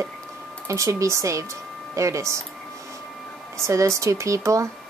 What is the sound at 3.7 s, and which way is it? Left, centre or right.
A woman's voice, right.